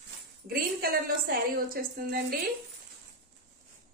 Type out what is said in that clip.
Green colour లో శారీ వచ్చేస్తుందండి.